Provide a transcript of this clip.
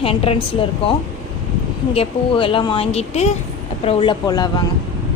என்ட்ரன்ஸில் இருக்கோம். இங்கே பூ எல்லாம் வாங்கிட்டு அப்புறம் உள்ளே போகலாம் வாங்க.